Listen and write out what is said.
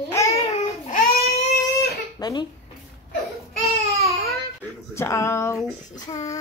Bene. Ciao. Ciao.